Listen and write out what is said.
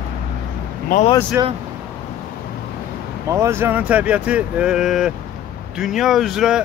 Malayziyanın təbiəti dünya üzrə.